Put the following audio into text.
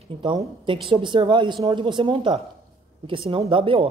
Então tem que se observar isso na hora de você montar, porque senão dá BO.